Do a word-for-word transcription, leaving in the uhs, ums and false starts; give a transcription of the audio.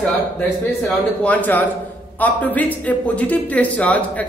Charge, the space around a point charge after which a positive test charge.